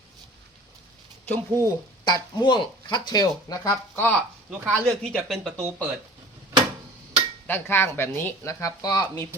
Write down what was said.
ชมพูตัดม่วงคัตเทลนะครับ ก็ลูกค้าเลือกที่จะเป็นประตูเปิด ด้านข้างแบบนี้นะครับ ก็มี